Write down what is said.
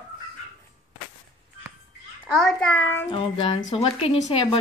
All done. All done. So what can you say about